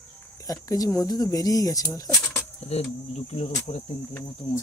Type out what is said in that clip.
1 KG মধু তো বেরিয়ে গেছে বলো। 2 কিলোর উপরে 3 কিলো মতো।